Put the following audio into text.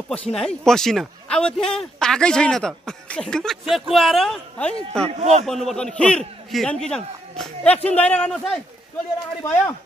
पसिना है, पसिना। अब त्यहाँ आएकै छैन त। सेकुवा र है कोक भन्नुपर्छ अनि खिर। झ्याम्की झ्याम। एकछिन धैर्य गर्नुहोस् है, टोलीहरू अगाडि भयो।